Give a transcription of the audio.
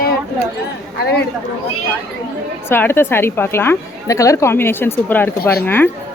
So அடுத்த saree பார்க்கலாம். இந்த கலர் காம்பினேஷன் சூப்பராக இருக்குது பாருங்கள்.